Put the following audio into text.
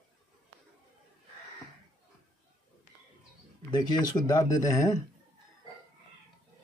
देखिए इसको दाब देते हैं।